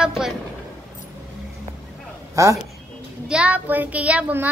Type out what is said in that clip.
Pues. ¿Ah? Ya, pues que ya, pues.